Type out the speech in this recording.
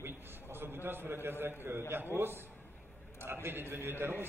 Oui, François Boutin sous la casaque Niarchos. Après, il est devenu étalon.